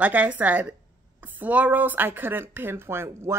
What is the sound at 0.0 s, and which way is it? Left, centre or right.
Speech, centre.